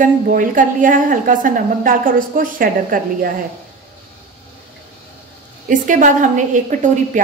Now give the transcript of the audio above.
Boil कर लिया है, हल्का सा नमक डालकर उसको शेडर कर लिया है। इसके बाद हमने एक कटोरी प्याज।